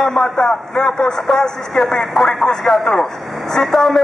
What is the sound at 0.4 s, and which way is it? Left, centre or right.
A man's voice, left.